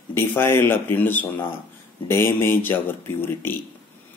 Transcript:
Defile அப்படின்னு சொன்னால் damage அவர் purity.